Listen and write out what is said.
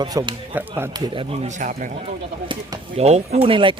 รับชมผ่านเพจแอดมินชาร์ปนะครับ เดี๋ยวคู่ในราย